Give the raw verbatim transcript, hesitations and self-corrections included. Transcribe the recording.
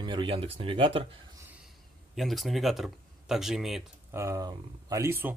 Примеру, Яндекс Навигатор. Яндекс Навигатор также имеет э, Алису.